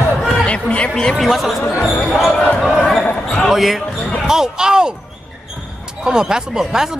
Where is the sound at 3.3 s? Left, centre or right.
Centre.